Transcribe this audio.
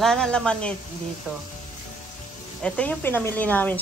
Wala na laman dito. Ito yung pinamili namin.